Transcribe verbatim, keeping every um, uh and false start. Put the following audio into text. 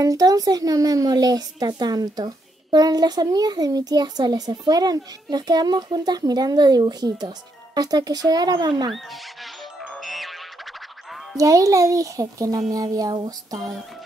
Entonces no me molesta tanto. Cuando las amigas de mi tía Sole se fueron, nos quedamos juntas mirando dibujitos, hasta que llegara mamá. Y ahí le dije que no me había gustado.